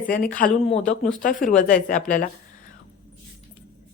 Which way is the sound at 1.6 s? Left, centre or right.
Left.